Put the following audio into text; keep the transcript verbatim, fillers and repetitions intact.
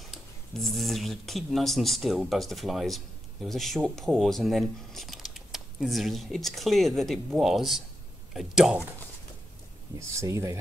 Zzz, keep nice and still, buzzed the flies. There was a short pause and then it's clear that it was a dog. You see, they